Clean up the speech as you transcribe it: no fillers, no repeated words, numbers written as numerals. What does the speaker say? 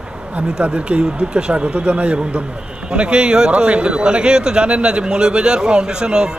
আমি তাদেরকে এই উদ্যোগকে স্বাগত জানাই এবং ধন্যবাদ। অনেকেই হয়তো জানেন না যে মৌলভীবাজার ফাউন্ডেশন অফ